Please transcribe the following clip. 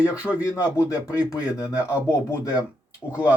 Якщо війна буде припинена або буде укладена.